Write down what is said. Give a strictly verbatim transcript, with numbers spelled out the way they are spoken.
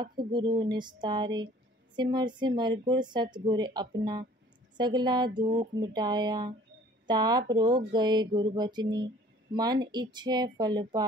गुरु निस्तारे। सिमर सिमर गुर सतगुर अपना, सगला दूख मिटाया। ताप रोग गए गुरबचनी, मन इच्छै फल पाया।